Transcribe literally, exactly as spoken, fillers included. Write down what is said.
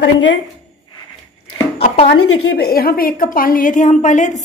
करेंगे। अब पानी देखिए, यहाँ पे एक कप पानी लिए थे हम पहले।